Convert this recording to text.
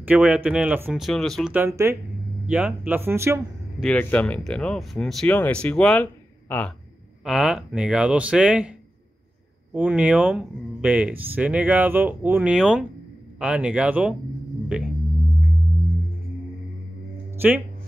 ¿Qué voy a tener en la función resultante? Ya la función directamente, ¿no? Función es igual a A negado C, unión B, C negado, unión A negado B. ¿Sí?